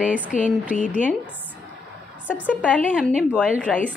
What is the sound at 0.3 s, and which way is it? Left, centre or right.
Speech, left.